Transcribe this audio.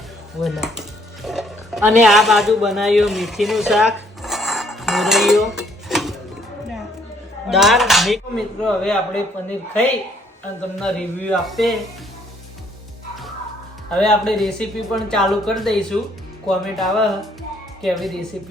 બોલો. અને આ બાજુ બનાવ્યું મેથીનું શાક, મોરૈયો, દાળ. મિત્રો, હવે આપણે પનીર ખાઈ અને તમને રિવ્યુ આપીએ. હવે આપણે રેસીપી પણ ચાલુ કરી દઈશું. કોમેન્ટ આવે કે હવે રેસીપી.